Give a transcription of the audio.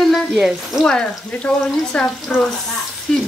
Yes. Huwa nitawaonyesha procedure.